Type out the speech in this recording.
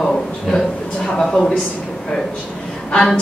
But to have a holistic approach. And